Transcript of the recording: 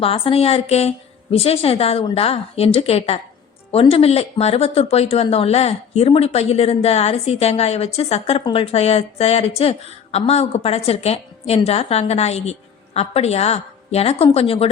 வாசனையா இருக்கே, விசேஷம் ஏதாவது உண்டா என்று கேட்டார். ஒன்றுமில்லை, மருவத்தூர் போயிட்டு வந்தோம்ல, இருமுடி பையிலிருந்த அரிசி தேங்காயை வச்சு சக்கரை பொங்கல் தயாரிச்சு அம்மாவுக்கு படைச்சிருக்கேன் என்றார் ரங்கநாயகி. அப்படியா, எனக்கும் கொஞ்சம் கொடு.